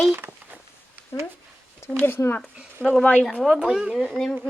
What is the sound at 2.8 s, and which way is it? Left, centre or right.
Speech, right.